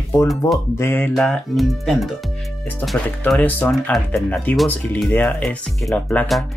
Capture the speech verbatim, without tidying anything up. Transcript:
Polvo de la Nintendo. Estos protectores son alternativos y la idea es que la placa